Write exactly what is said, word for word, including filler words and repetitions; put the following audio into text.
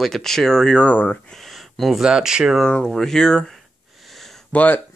like a chair here or move that chair over here. But